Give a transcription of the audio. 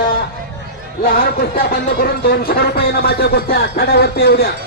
लहान कुस्त्या बंद करून 200 रुपये इनामाच्या कुस्त्या आखाड्यावरती येऊ द्या.